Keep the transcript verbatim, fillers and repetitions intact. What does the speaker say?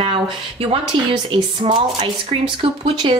Now, you want to use a small ice cream scoop, which is